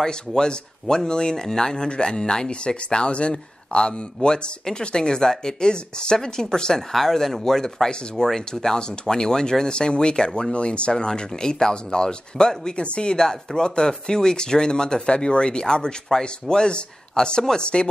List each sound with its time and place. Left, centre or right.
0.0 s speech: centre
6.9 s speech: centre